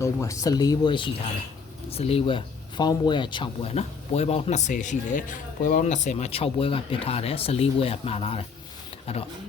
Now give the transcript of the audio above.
3ပွဲ14ပွဲရှိထားတယ်14ပွဲဖောင်းပွဲက6ပွဲနော်ပွဲပေါင်း20ရှိတယ်ပွဲပေါင်း20မှာ6ပွဲကပစ်ထားတယ်14ပွဲကမှန်ထားတယ်အဲ့တော့။